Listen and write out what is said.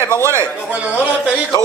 Los hueledores de perico.